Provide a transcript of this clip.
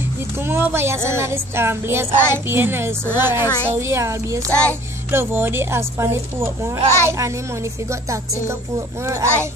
You come over here, son of the storm blaze high, PNL so alright, so we all be side. Love how the ass pan the Portmore high, and the money fi got taxi go Portmore high.